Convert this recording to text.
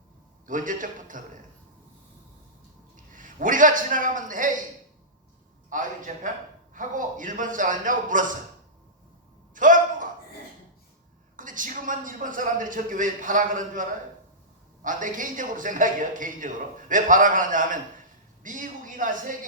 언제적부터 그래요. 우리가 지나가면 "Hey, are you Japan?" 하고 일본 사람이라고 물었어요. 전부가. 근데 지금은 일본 사람들이 저렇게 왜 발악하는 줄 알아요? 아, 내 개인적으로 생각이에요. 개인적으로. 왜 발악하느냐 하면 미국이나 세계